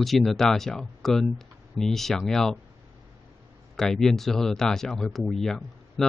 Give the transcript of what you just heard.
径的大小跟你想要改变之后的大小会不一样。那